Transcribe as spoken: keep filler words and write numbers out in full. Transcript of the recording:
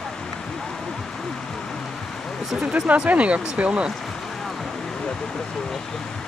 Es, es neesmu vienīgā, kas filmē.